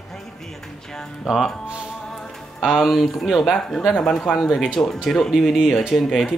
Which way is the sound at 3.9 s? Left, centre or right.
Centre.